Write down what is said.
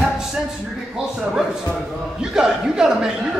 Have the sense you're getting close to that road. You got to make. You're